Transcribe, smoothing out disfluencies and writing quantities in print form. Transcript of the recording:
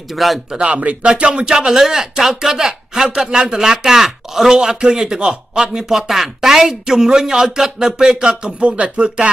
ចម្រើនទៅដល់អាមេរិក។ ដល់ចុងបញ្ចប់ឥឡូវចោទគាត់ហៅគាត់ឡើងតុលាការ រកអត់ឃើញអីទាំងអស់ អត់មានភស្តុតាង តែជំរុញឲ្យគាត់នៅពេលគាត់កំពុងតែធ្វើការ។